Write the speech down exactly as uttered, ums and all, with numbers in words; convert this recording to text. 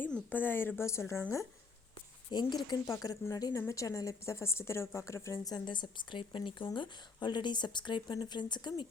முப்பதாயிரம் ரூபாய் சொல்கிறாங்க. எங்கே இருக்குன்னு பார்க்குறதுக்கு முன்னாடி நம்ம சேனலை இப்போ தான் ஃபஸ்ட்டு தடவை பார்க்குற ஃப்ரெண்ட்ஸ் அந்த சப்ஸ்கிரைப் பண்ணிக்கோங்க. ஆல்ரெடி சப்ஸ்கிரைப் பண்ண ஃப்ரெண்ட்ஸுக்கு.